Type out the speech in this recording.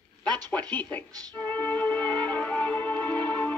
That's what he thinks.